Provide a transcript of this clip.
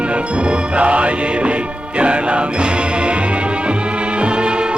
കൂട്ടായിരിക്കണമേ.